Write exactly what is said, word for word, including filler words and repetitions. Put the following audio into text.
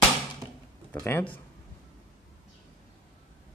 Tá vendo?